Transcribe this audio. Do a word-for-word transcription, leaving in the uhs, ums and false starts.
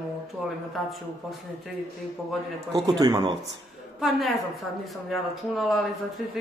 Tu alimentaciju u poslednje tri, tri i po godine. Koliko tu ima novca? Pa ne znam, sad nisam ja računala, ali za tri, tri.